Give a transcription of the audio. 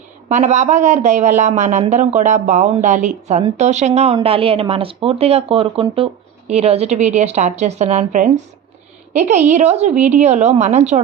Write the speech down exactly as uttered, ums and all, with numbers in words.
మన బాబాగారి దయ వల్ల మనందరం కూడా బాగుండాలి, సంతోషంగా ఉండాలి అని మనస్ఫూర్తిగా కోరుకుంటూ ఈ రోజుటి వీడియో స్టార్ట్ చేస్తున్నాను ఫ్రెండ్స్. ఇక ఈరోజు వీడియోలో మనం చూడ.